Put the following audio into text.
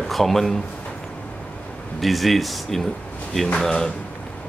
Common disease in